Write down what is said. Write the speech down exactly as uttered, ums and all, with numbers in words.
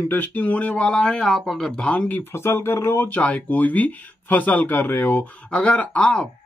Interesting होने वाला है। आप अगर धान की फसल कर रहे हो, चाहे कोई भी फसल कर रहे हो, अगर आप।